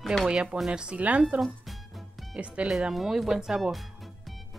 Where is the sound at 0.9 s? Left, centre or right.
Right.